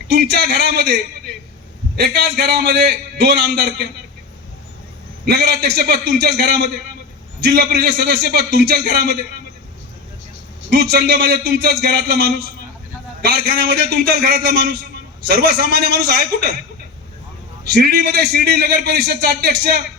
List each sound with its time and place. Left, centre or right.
0.1 s a man's voice: right
2.0 s a man's voice: right
5.7 s a man's voice: right
10.7 s a man's voice: right
17.7 s a man's voice: right